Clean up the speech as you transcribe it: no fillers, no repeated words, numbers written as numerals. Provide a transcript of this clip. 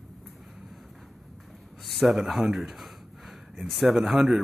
700. And 700